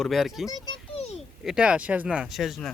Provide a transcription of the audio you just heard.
করবে আর কি। এটা সেজনা, সেজনা।